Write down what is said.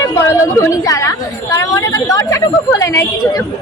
বড় লোক ধনী যারা, তারা মনে করেন দরজাটুকু খোলে নাই, কিছু যে।